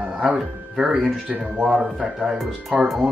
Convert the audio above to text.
I was very interested in water. In fact, I was part owner.